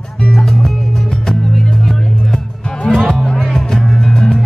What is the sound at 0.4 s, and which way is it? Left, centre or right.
Music, centre.